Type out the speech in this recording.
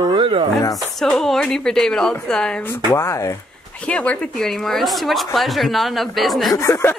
I'm so horny for David all the time. Why? I can't work with you anymore. It's too much pleasure, not enough business.